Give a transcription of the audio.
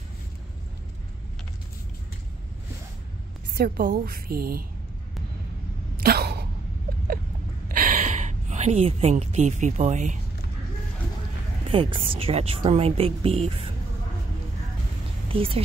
Sir Bofi. Oh. What do you think, beefy boy? Big stretch for my big beef. These are